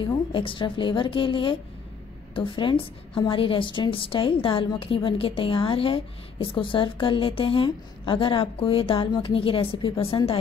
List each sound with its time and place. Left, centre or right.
0.0 s a woman's voice: left